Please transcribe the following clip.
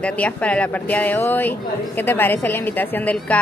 Expectativas para la partida de hoy? ¿Qué te parece la invitación del